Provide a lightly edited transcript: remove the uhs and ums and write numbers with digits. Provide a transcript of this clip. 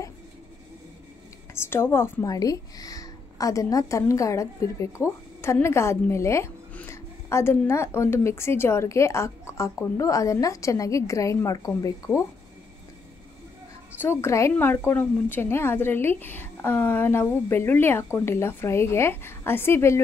Stove off ಮಾಡಿ ಅದನ್ನು ತಣ್ಣಗಾಡೋಕ್ಕೆ ಬಿಡಬೇಕು. ತಣ್ಣಗಾದಮೇಲೆ ಅದನ್ನು ಒಂದು ಮಿಕ್ಸಿ ಜಾರ್ಗೆ ಹಾಕ್ಕೊಂಡು ಅದನ್ನು ಚೆನ್ನಾಗಿ ಗ್ರೈಂಡ್ ಮಾಡ್ಕೊಬೇಕು. ಸೊ ಗ್ರೈಂಡ್ ಮಾಡ್ಕೊಳೋಕೆ ಮುಂಚೆನೇ ಅದರಲ್ಲಿ ನಾವು ಬೆಳ್ಳುಳ್ಳಿ ಹಾಕ್ಕೊಂಡಿಲ್ಲ ಫ್ರೈಗೆ, ಹಸಿ ಬೆಳ್ಳುಳ್ಳಿ.